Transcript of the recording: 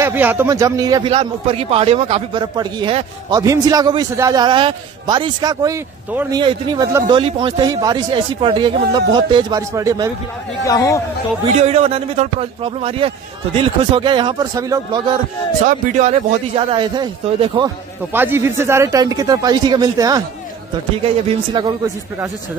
अभी हाथों में जम नहीं रहा, फिलहाल ऊपर की पहाड़ियों में काफी बर्फ पड़ गई है और भीमशिला को भी सजाया जा रहा है। बारिश का कोई तोड़ नहीं है, इतनी मतलब डोली पहुंचते ही बारिश ऐसी पड़ रही है कि मतलब बहुत तेज बारिश पड़ रही है। मैं भी फिलहाल ठीक गया हूँ, तो वीडियो बनाने में थोड़ा प्रॉब्लम आ रही है, तो दिल खुश हो गया। यहाँ पर सभी लोग ब्लॉगर सब वीडियो वाले बहुत ही ज्यादा आए थे। तो देखो, तो पाजी फिर से जा रहे टेंट की तरफ। पाजी ठीक है, मिलते हैं। तो ठीक है, ये भीमशिला को भी कुछ इस प्रकार से सजा।